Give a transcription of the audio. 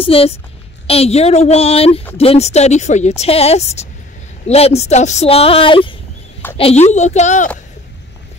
Business, and you're the one didn't study for your test, letting stuff slide, and you look up.